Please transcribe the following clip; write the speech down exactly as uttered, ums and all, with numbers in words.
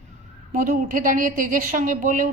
মধু উঠে দাঁড়িয়ে তেজের সঙ্গে বলে।